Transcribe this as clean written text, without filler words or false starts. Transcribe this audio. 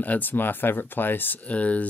It's my favourite place is